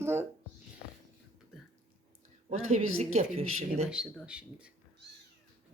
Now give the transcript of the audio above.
O temizlik yapıyor şimdi. Başladı o şimdi.